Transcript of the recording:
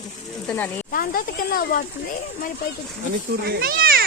దాని తర్వాత కింద పోతుంది, మరి పైకి.